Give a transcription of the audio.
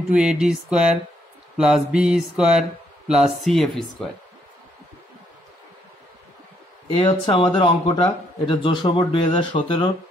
Into AD square plus B square plus CF square. এই হচ্ছে আমাদের অঙ্কটা। এটা যশোর বোর্ড 2017।